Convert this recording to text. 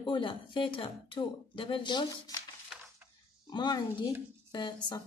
الأولى ثيتا 2 double dot ما عندي، فصفر.